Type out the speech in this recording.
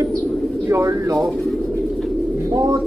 Your love. More.